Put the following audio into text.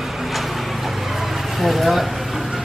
All that.